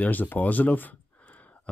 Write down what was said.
There's the positive.